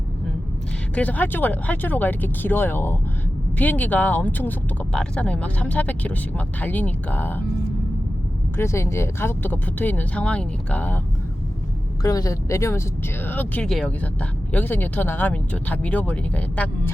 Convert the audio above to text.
그래서 활주로가 이렇게 길어요. 비행기가 엄청 속도가 빠르잖아요. 막 3, 400km씩 막 달리니까. 그래서 이제 가속도가 붙어 있는 상황이니까. 그러면서 내려오면서 쭉 길게 여기서 딱 여기서 이제 더 나가면 좀 다 밀어버리니까 딱.